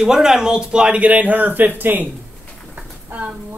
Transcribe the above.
What did I multiply to get 815?